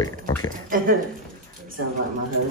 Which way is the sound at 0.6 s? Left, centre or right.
Right.